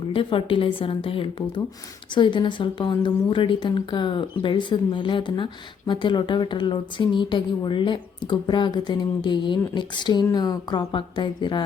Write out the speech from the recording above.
ಒಳ್ಳೆ ಫರ್ಟಿಲೈಸರ್ ಅಂತ ಹೇಳ್ಬೋದು. ಸೊ ಇದನ್ನು ಸ್ವಲ್ಪ ಒಂದು 3 ಅಡಿ ತನಕ ಬೆಳೆಸಿದ ಮೇಲೆ ಅದನ್ನು ಮತ್ತೆ ಲೋಟಾವೇಟ್ರಲ್ಲಿ ಓಡಿಸಿ ನೀಟಾಗಿ ಒಳ್ಳೆ ಗೊಬ್ಬರ ಆಗುತ್ತೆ ನಿಮಗೆ. ಏನು ನೆಕ್ಸ್ಟ್ ಏನು ಕ್ರಾಪ್ ಹಾಕ್ತಾಯಿದ್ದೀರಾ.